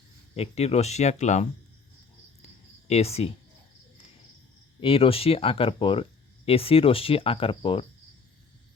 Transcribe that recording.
একটি রশ্মি আঁকলাম এসি। এই রশ্মি আঁকার পর, এসি রশ্মি আঁকার পর।